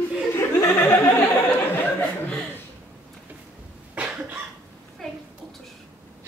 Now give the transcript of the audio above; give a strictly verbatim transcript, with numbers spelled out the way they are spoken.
Frank, otur.